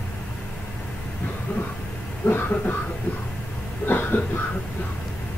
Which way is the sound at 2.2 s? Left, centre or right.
Left.